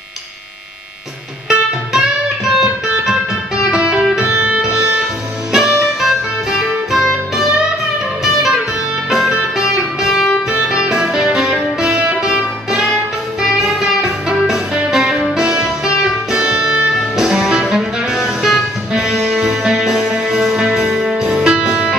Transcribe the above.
(no speech)